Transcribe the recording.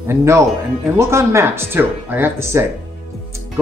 And know, and look on maps too, I have to say.